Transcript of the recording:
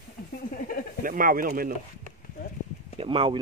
អ្នកមកវិញនោះមែននោះអ្នកមកវិញ។